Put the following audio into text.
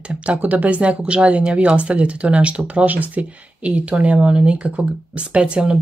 Tako da bez nekog žaljenja vi ostavljate to nešto u prošlosti i to nema ono nikakvog specijalno.